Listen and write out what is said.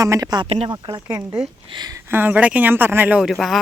അമ്മന്റെ പാപ്പന്റെ മക്കളൊക്കെ ഉണ്ട്. ഇവിടെയൊക്കെ ഞാൻ പറഞ്ഞല്ലോ ഒരുപാട്.